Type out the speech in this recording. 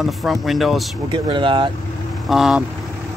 On the front windows, we'll get rid of that.